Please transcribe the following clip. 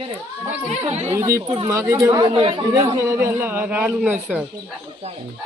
ఇది ఇప్పుడు మాకు ఇదే సార్, అది అలా రాళ్ళు ఉన్నాయి సార్.